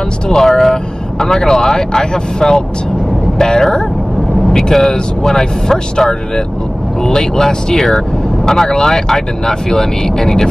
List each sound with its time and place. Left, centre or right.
0.3 s speech: centre